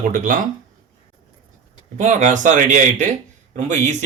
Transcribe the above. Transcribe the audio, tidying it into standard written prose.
போட்டுக்கலாம். இப்போ ரசம் ரெடி ஆகிட்டு ரொம்ப ஈஸியாக.